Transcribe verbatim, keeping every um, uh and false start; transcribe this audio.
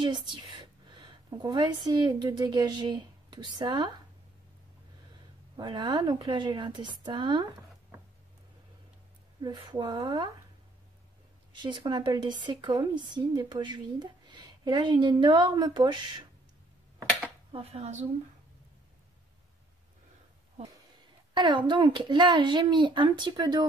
Digestif. Donc on va essayer de dégager tout ça. Voilà, donc là j'ai l'intestin, le foie, j'ai ce qu'on appelle des cæcums ici, des poches vides. Et là j'ai une énorme poche. On va faire un zoom. Alors donc là j'ai mis un petit peu d'eau.